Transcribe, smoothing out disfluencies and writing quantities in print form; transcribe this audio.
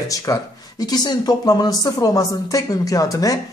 Çıkar. İkisinin toplamının 0 olmasının tek mümkünatı ne?